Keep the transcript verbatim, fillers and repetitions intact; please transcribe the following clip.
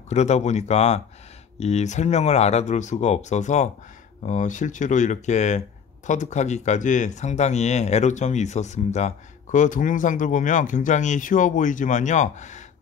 그러다 보니까 이 설명을 알아들을 수가 없어서 어 실제로 이렇게 터득하기까지 상당히 애로점이 있었습니다. 그 동영상들 보면 굉장히 쉬워 보이지만요.